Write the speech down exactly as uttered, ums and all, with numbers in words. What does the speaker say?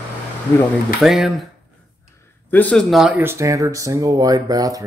We don't need the fan. This is not your standard single wide bathroom.